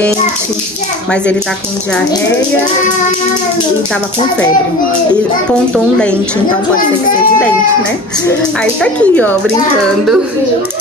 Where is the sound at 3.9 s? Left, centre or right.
Centre.